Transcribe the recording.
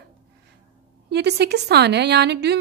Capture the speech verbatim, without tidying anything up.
yedi sekiz tane yani düğüm.